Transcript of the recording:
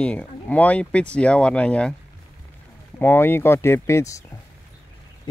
Moi peach ya warnanya. Moi kode peach.